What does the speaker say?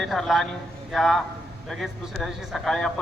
ठरला आणि या लगेच दुसऱ्या दिवशी सकाळी आपण.